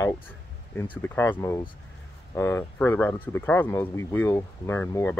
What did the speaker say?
Out into the cosmos, further out into the cosmos, we will learn more about.